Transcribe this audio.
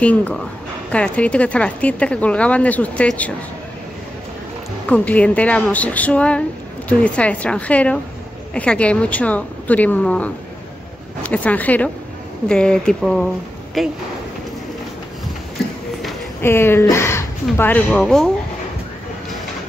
5. Características estalactitas que colgaban de sus techos, con clientela homosexual, turistas extranjeros. Es que aquí hay mucho turismo extranjero de tipo gay. El Bar Go Go.